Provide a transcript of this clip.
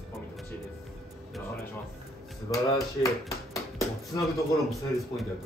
そこを見てほしいです。よろしくお願いします。素晴らしい。もうつなぐところもセールスポイントや。